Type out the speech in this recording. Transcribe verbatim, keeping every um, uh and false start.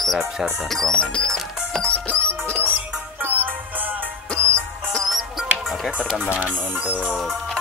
Subscribe, share, dan komen ya. Oke, perkembangan untuk.